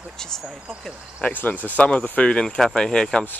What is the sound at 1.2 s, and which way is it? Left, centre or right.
Speech, left.